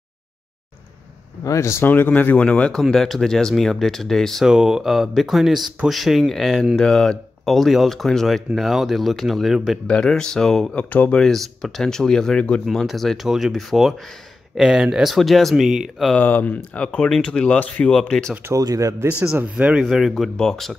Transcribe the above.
Alright, assalamu alaikum everyone, and welcome back to the Jasmy update today. So Bitcoin is pushing, and all the altcoins right now, they're looking a little bit better. So October is potentially a very good month, as I told you before. And as for Jasmy, according to the last few updates, I've told you that this is a very, very good box.